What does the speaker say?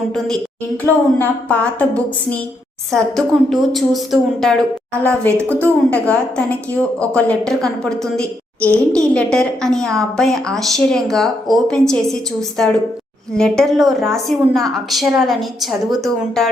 ఉంటుంది. ఇంట్లో ఉన్న పాత బుక్స్ని సర్దుకుంటూ చూస్తూ ఉంటాడు. అలా వెతుకుతూ ఉండగా తనకి ఒక లెటర్ కనపడుతుంది. ఏంటి ఈ లెటర్ అని ఆ అబ్బాయి ఆశ్చర్యంగా ఓపెన్ చేసి చూస్తాడు. లెటర్లో రాసి ఉన్న అక్షరాలని చదువుతూ ఉంటాడు.